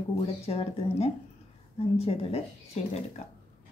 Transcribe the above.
കൂടെ ചേർത്ത് തന്നെ 5 ഇതൾ ചെയ്തെടുക്കാം.